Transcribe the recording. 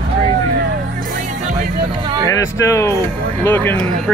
And it's still looking pretty.